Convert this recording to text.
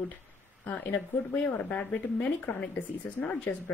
In a good way or a bad way to many chronic diseases, not just